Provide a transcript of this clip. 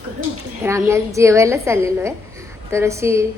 तर आम्ही आज जेवायला चाललेलो आहे. तर अशी.